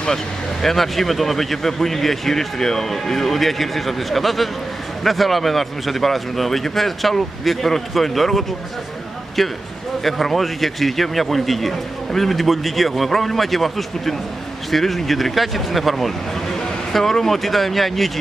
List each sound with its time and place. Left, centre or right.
0.0 s speech: centre